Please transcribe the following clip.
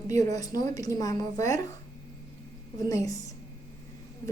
Білої основи піднімаємо вверх, вниз.